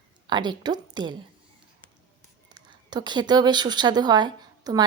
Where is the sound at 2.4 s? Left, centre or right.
Centre.